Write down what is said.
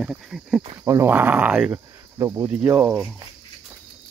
얼른 와. 이거 너 못 이겨.